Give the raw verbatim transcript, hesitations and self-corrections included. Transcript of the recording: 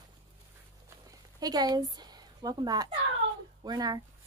Hey guys, welcome back. No! We're in our